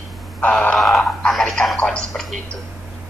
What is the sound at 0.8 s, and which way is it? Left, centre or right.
Speech, centre.